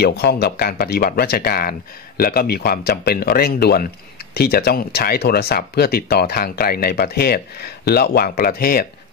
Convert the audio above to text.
กี่ยวข้องกับการปฏิบัติราชการ และก็มีความจำเป็นเร่งด่วนที่จะต้องใช้โทรศัพท์เพื่อติดต่อทางไกลในประเทศระหว่างประเทศ